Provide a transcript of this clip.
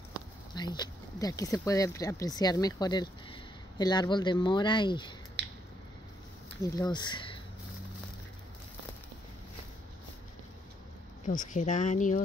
Ahí, de aquí se puede apreciar mejor el árbol de mora y los geranios.